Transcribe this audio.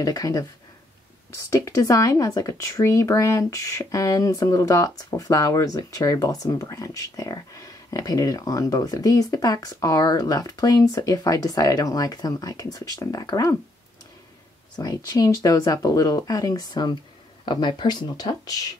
A kind of stick design as like a tree branch and some little dots for flowers, like cherry blossom branch there. And I painted it on both of these. The backs are left plain, so if I decide I don't like them, I can switch them back around. So I changed those up a little, adding some of my personal touch.